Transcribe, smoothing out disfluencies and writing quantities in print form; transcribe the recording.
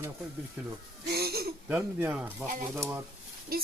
Koy 1 kilo. Değil mi Diana? Bak burada var. Biz